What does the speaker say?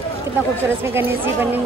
कितना खूबसूरत इसमें गणेश जी बने।